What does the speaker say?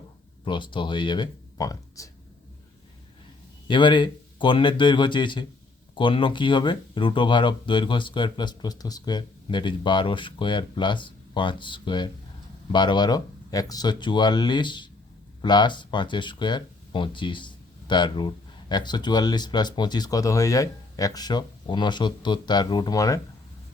প্রস্থ হয়ে যাবে 5। এবারে কর্ণের দৈর্ঘ্য চেয়েছে। কর্ণ কী হবে? Root over of দৈর্ঘ্য স্কোয়ার প্লাস প্রস্থ square, that is 12 square plus 5 square. 12 12 144 plus 5-এর square 25, তার রুট। 144 প্লাস 25 কত হয়ে যায়? 169, তার রুট মানে।